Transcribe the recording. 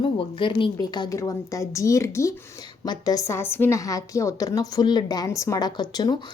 ಒಗ್ಗರ್ಣಿಗೆ ಬೇಕಾಗಿರುವಂಥ ಜೀರಿಗೆ ಮತ್ತು ಸಾಸ್ವಿನ ಹಾಕಿ ಅವತ್ರನ್ನ ಫುಲ್ ಡ್ಯಾನ್ಸ್ ಮಾಡಕ್ಕೆ ಹಚ್ಚುನು.